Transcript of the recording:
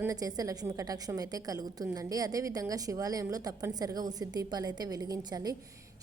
చేస్తే లక్ష్మీ కటాక్షం అయితే కలుగుతుందండి. అదేవిధంగా శివాలయంలో తప్పనిసరిగా ఉసిరి దీపాలు అయితే వెలిగించాలి.